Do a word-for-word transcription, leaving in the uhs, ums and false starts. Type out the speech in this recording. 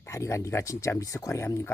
다리가 네가 진짜 미스 코리아입니까?